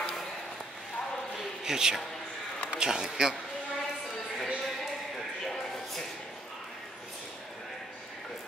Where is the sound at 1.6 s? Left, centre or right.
Centre.